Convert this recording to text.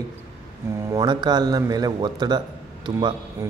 ಮೊಣಕಾಲಿನ ಮೇಲೆ ಒತ್ತಡ ತುಂಬ.